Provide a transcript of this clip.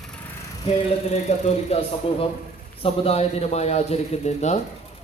കേരളത്തിലെ കത്തോലിക്ക സമൂഹം സമുദായ ദിനമായി ആചരിക്കുന്ന ഇന്ന്.